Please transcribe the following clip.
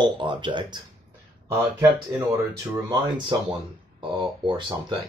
Object kept in order to remind someone or something.